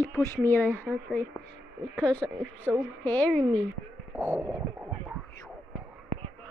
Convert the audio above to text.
Push me like because I'm so hairy me.